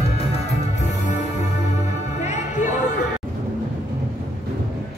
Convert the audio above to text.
Thank you.